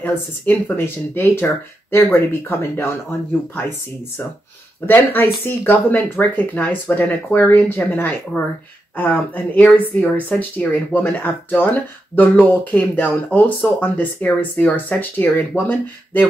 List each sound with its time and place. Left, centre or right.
0.0 s speech: left
4.8 s speech: left